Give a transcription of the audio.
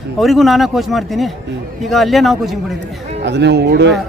ಅವರಿಗೂ ನಾನೇ ಕೋಚ್ ಮಾಡ್ತೀನಿ. ಈಗ ಅಲ್ಲೇ ನಾವು ಕೋಚಿಂಗ್ ಕೊಡಿದ್ವಿ. ಅದನ್ನೇ ಓಡು.